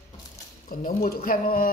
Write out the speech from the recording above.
Còn nếu mua chỗ khác nó.